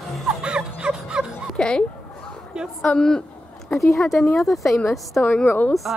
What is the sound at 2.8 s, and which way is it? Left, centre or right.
A woman's voice, centre.